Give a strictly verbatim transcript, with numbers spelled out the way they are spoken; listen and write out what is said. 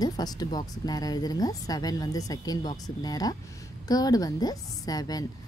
First பாக்ஸுக்கு நேராக எழுதிருங்க. Seven வந்து செகண்ட் பாக்ஸுக்கு நேராக, தேர்டு வந்து செவன்.